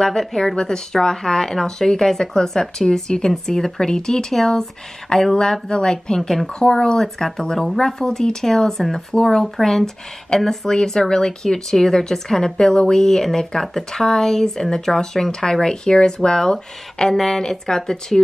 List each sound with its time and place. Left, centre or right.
0.2 s speech: centre
0.6 s speech: left
6.6 s speech: left
9.6 s speech: centre
10.7 s speech: centre
17.1 s speech: centre